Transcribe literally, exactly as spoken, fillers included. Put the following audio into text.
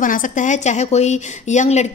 बना सकता है, चाहे कोई यंग लड़की।